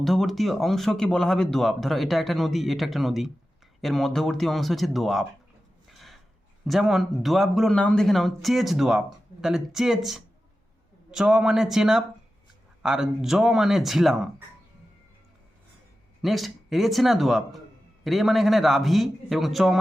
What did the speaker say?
মধ্যবর্তী অংশকে বলা হবে দোয়াব। ধরো এটা একটা নদী, এটা একটা নদী, এর মধ্যবর্তী অংশ হচ্ছে দোয়াব। যেমন দোয়াবগুলোর নাম দেখে নাও, চেচ দোয়াব। তাহলে চেচ, চ মানে চেনাব আর জ মানে ঝিলাম। নেক্সট রেচনা দোয়াব, রে মানে এখানে রাভি এবং চ।